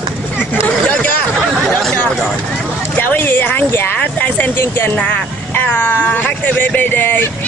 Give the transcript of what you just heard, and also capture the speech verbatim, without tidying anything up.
Vô chưa? Vô chưa? Chào quý vị khán giả đang xem chương trình à, à, hát tê vê bê đê.